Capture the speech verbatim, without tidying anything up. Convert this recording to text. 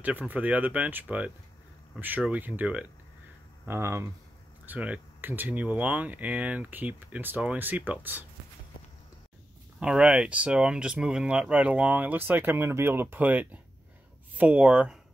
Different for the other bench, but I'm sure we can do it. Um, so I'm gonna continue along and keep installing seat belts. All right, so I'm just moving right along. It looks like I'm gonna be able to put four.